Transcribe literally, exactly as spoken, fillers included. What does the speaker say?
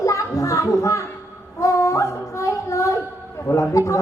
ล้างผ่านค่ะ โอ้ยไม่เคยเลย โบราณพิ